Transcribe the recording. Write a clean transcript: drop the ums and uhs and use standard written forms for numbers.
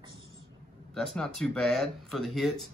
That's not too bad for the hits.